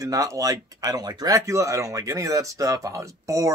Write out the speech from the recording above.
I don't like Dracula. I don't like any of that stuff. I was bored.